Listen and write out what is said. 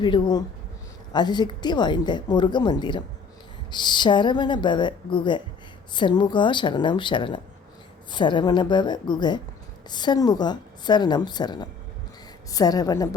விடுவோம். அதிசக்தி வாய்ந்த முருக மந்திரம். சரவணபவ குக சண்முகா சரணம் சரணம். சரவணபவ குக சண்முகா சரணம் சரணம். சரவண.